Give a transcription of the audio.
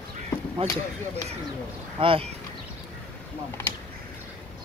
Mwache. Haya.